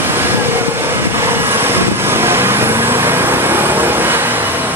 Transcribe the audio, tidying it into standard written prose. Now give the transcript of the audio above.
(no speech)